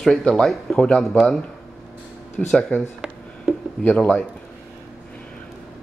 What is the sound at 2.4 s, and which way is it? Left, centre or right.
Speech, centre.